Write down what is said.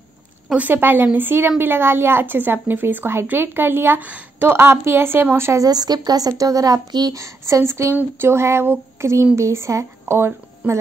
उससे पहले हमने सीरम भी लगा लिया, अच्छे से अपने फेस को हाइड्रेट कर लिया। तो आप भी ऐसे मॉइस्चराइज़र स्किप कर सकते हो अगर आपकी सनस्क्रीन जो है वो क्रीम बेस है और।